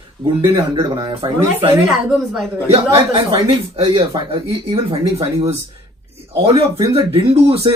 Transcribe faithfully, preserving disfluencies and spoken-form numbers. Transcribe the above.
गुंडे ने hundred बनाया. Finding One of my favorite albums, by the way. Love the Yeah, and, and song. Finding, uh, yeah, fi- uh, e- even Finding Fanny was all your films that didn't do say.